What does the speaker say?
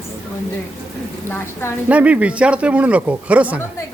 म्हणजे नाश्ता आणि नाही, मी विचारतोय म्हणून नको, खरं सांगा. म्हणून नाही.